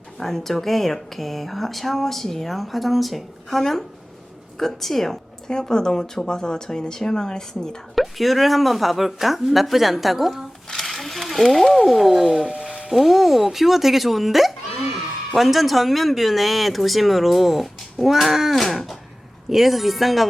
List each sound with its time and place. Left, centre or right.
0.2 s speech: centre
7.9 s speech: centre
10.7 s speech: centre
12.2 s speech: centre
12.6 s music: centre
12.9 s speech: centre